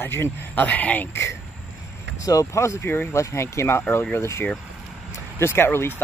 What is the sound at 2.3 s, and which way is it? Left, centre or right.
Speech, left.